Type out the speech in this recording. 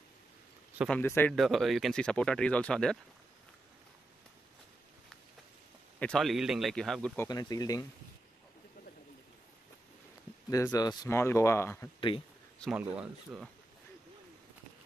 So from this side you can see sapota trees also are there. It's all yielding, like you have good coconuts yielding. This is a small Goa tree, small Goa. So.